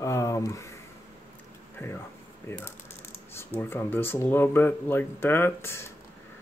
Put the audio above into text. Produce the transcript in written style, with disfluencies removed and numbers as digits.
Hang on, yeah. Let's work on this a little bit like that.